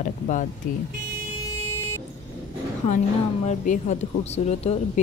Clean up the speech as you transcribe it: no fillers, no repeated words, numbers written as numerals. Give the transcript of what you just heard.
मुबारकबाद दी। हानिया आमिर बेहद खूबसूरत और।